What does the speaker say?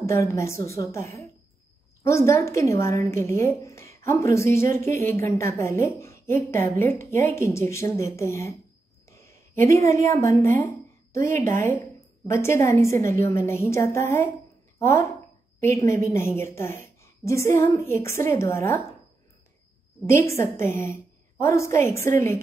दर्द महसूस होता है। उस दर्द के निवारण के लिए हम प्रोसीजर के 1 घंटा पहले एक टैबलेट या एक इंजेक्शन देते हैं। यदि नलियां बंद हैं तो ये डाई बच्चेदानी से नलियों में नहीं जाता है और पेट में भी नहीं गिरता है, जिसे हम एक्सरे द्वारा देख सकते हैं और उसका एक्सरे लेके।